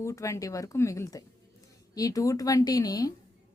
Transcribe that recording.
220 వరకు మిగులుతాయి. ఈ 220ని